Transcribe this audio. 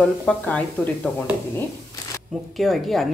ಸ್ವಲ್ಪ ಕಾಯಿ ತುರಿ ತೊಗೊಂಡಿದ್ದೀನಿ. ಮುಖ್ಯವಾಗಿ.